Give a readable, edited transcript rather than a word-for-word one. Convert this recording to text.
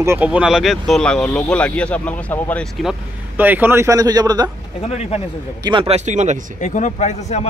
ক'ব নালাগে। তো লগ' লাগি আছে, আপোনালোকে চাব পাৰে স্ক্ৰীণত। তো এইখনৰ ৰিফাইনেন্স হৈ যাব দাদা? এইখনৰ ৰিফাইনেন্স হৈ যাব। কিমান প্ৰাইচটো কিমান ৰাখিছে? এইখনৰ প্ৰাইচ আছে আমাৰ।